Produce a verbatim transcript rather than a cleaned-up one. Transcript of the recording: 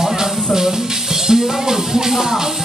สรรเสริญวีรบุรุษผู้กล้า